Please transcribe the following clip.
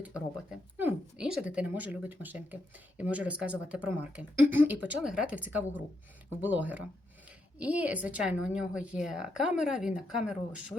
Роботи. Ну, інша дитина може любить машинки і може розказувати про марки. І почали грати в цікаву гру в блогера. І, звичайно, у нього є камера, він на камеру швидко.